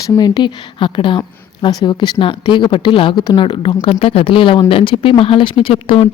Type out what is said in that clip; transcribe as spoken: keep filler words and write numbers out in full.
ఏంటి, అక్కడ ఆ శివకృష్ణ తీగ పట్టి లాగుతున్నాడు, డొంకంతా కదిలేలా ఉంది అని చెప్పి మహాలక్ష్మి చెప్తూ.